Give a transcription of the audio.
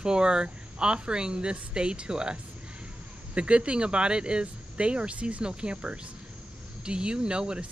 For offering this stay to us. The good thing about it is they are seasonal campers. Do you know what a